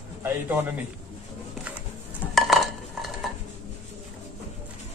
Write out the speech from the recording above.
A ei dawn a ni.